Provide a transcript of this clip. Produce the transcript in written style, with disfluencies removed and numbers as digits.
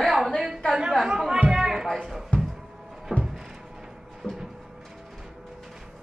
呀，我那个杆子碰了这个白球。